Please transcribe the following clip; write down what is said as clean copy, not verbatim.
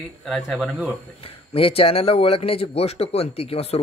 राजसाहेबांना मी ओळखतोय. मग या चॅनलला ओळखण्याची गोष्ट कोणती किंवा?